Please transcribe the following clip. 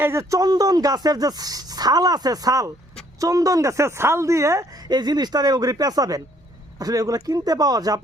এই যে চন্দন গাছের যে ছাল আছে, ছাল, চন্দন গাছের ছাল দিয়ে এই জিনিসটা ওগুলি পেঁচাবেন। আসলে এগুলো কিনতে পাওয়া যায়।